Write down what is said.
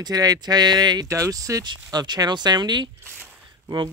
Today dosage of Channel 70. We'll